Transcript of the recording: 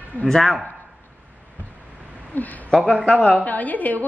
Làm sao? Con có cắt tóc không? Trời, giới thiệu.